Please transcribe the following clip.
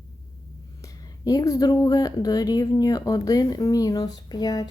Х друге дорівнює 1 мінус 5.